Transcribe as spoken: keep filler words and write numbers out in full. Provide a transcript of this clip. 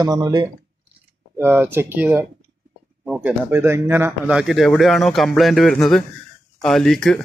എന്ന് പറഞ്ഞാൽ ചെക്ക് ചെയ്ത് നോക്കുകയാണ്. അപ്പോൾ ഇതെങ്ങനെ ഇതാക്കിയിട്ട് എവിടെയാണോ കംപ്ലൈൻറ്റ് വരുന്നത് ആ ലീക്ക്.